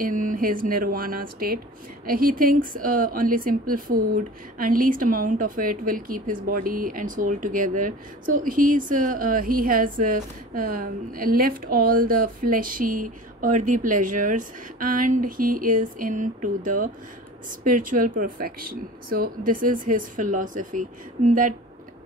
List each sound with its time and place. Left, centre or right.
0.0 s a woman's voice: right